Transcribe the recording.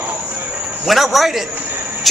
When I write it,